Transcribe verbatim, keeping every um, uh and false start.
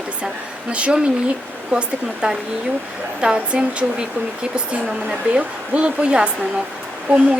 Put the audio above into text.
На що мені Костик Наталією та цим чоловіком, який постійно мене бив, було пояснено, кому.